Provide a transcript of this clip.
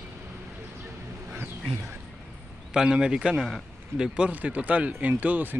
Panamericana, deporte total en todo sentido.